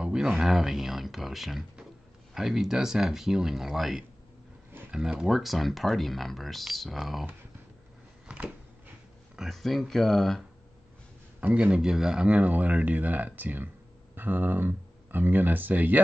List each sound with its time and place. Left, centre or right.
0.0 s speech: centre
5.2 s speech: centre
9.5 s speech: centre
11.5 s speech: right
12.3 s speech: right